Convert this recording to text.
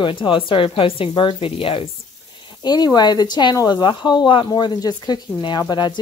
until I started posting bird videos. Anyway, the channel is a whole lot more than just cooking now, but I do